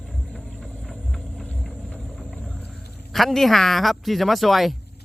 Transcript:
คันที่หาครับที่จะมาซอย